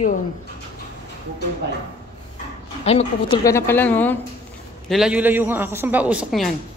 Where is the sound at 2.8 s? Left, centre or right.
Left.